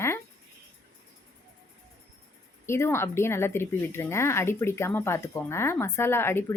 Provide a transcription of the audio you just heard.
இதுவும் அப்படியே நல்லா திருப்பி விட்டுருங்க. அடி பிடிக்காமல் பார்த்துக்கோங்க. மசாலா அடி.